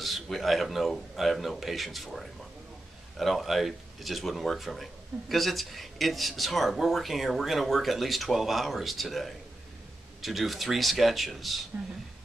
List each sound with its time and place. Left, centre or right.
0.0 s speech: centre